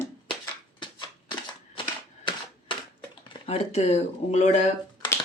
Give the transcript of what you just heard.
அடுத்து உங்களோட